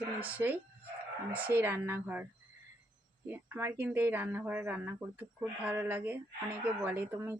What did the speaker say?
নিশ্চয়ই আমার সেই রান্নাঘর। আমার কিন্তু এই রান্নাঘরে রান্না করতে খুব ভালো লাগে। অনেকে বলে তুমি।